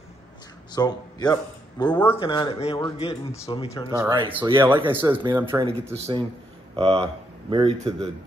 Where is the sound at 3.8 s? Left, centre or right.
Centre.